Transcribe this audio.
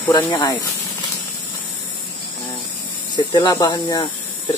Campurannya air. Nah, setelah bahannya.